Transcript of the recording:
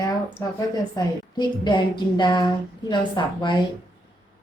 แล้วเราก็จะใส่พริกแดงจินดาที่เราสับไว้